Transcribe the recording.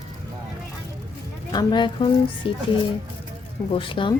আমরা এখন সিটে বসলাম।